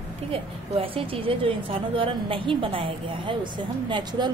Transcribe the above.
ठीक है, वो ऐसी चीज़ें जो इंसानों द्वारा नहीं बनाया गया है उसे हम नेचुरल।